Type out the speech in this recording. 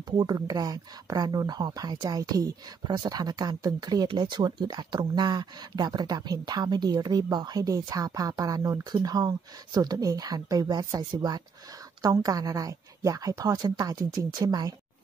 พูดรุนแรง ปรานนท์หอบหายใจถี่เพราะสถานการณ์ตึงเครียดและชวนอึดอัดตรงหน้าดาบประดับเห็นท่าไม่ดีรีบบอกให้เดชาพาปรานนท์ขึ้นห้องส่วนตนเองหันไปแวะใส่ศิวัตรต้องการอะไรอยากให้พ่อฉันตายจริงๆใช่ไหม